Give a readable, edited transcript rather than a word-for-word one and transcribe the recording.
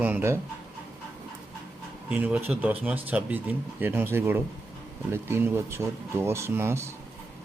আমরা 3 বছর 10 মাস 26 দিন, জেঠামশাই বড়, তাহলে 3 বছর 10 মাস।